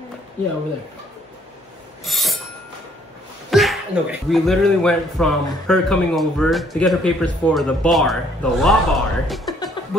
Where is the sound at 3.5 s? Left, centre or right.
Centre.